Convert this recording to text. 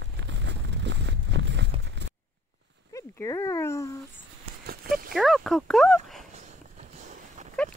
Good girls. Good girl, Coco. Good.